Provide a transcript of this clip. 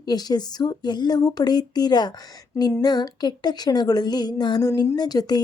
ಯಶಸ್ಸು ಎಲ್ಲವೂ ಪಡೆಯುತ್ತೀರಾ. ನಿನ್ನ ಕೆಟ್ಟ ಕ್ಷಣಗಳಲ್ಲಿ ನಾನು ನಿನ್ನ ಜೊತೆ.